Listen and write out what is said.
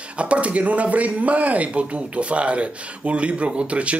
A parte che non avrei mai potuto fare un libro con 300.